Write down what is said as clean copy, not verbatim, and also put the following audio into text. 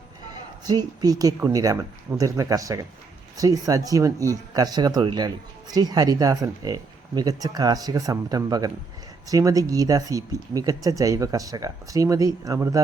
Shri PK Kunhiraman, മുതിർന്ന കർഷകൻ. Shri Sajeevan E, കർഷക തൊഴിലാളി. ശ്രീ ഹരിദാസൻ എ, മികച്ച കാർഷിക സംരംഭകൻ. ശ്രീമതി ഗീത CP, മികച്ച ജൈവ കർഷക. ശ്രീമതി അമൃത.